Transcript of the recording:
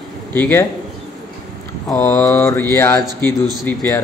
ठीक है। और ये आज की दूसरी पेयर।